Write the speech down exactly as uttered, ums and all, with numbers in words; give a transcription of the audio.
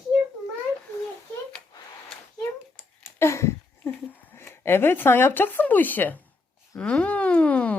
Evet, sen yapacaksın bu işi. Hmm.